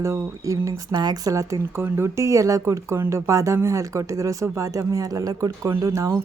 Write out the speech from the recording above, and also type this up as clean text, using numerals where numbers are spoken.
Evening snacks ಎಲ್ಲ ತಿನ್ಕೊಂಡು, tea ಎಲ್ಲ ಕುಡ್ಕೊಂಡು, ಬಾದಾಮಿ ಹಾಲು ಕೊಟ್ಟಿದ್ರು. ಸೊ ಬಾದಾಮಿ ಹಾಲೆಲ್ಲ ಕುಡ್ಕೊಂಡು ನಾವು.